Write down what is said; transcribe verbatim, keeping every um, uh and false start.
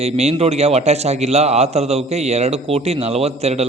Main ರೋಡ್ಗೆ ಯಾವ attach ಆಗಿಲ್ಲ, ಆ ಥರದವಕ್ಕೆ ಎರಡು ಕೋಟಿ ನಲವತ್ತೆರಡು.